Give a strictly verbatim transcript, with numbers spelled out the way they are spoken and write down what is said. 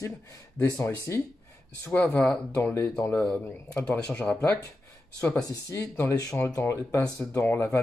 Descend ici, soit va dans les, dans le, dans l'échangeur à plaques, soit passe ici, dans l'échange, dans, passe dans la vanne.